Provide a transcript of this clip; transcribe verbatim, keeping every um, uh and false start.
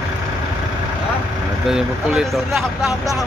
الدنيا بكل. لحم لحم لحم.